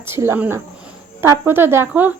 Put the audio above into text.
পারছিলাম না। তারপর তো দেখো।